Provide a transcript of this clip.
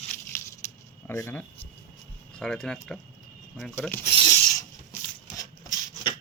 আর এখানে 3.5 একটা করে।